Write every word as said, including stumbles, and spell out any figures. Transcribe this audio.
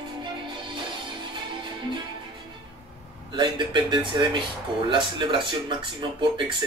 La independencia de México, la celebración máxima por excelencia.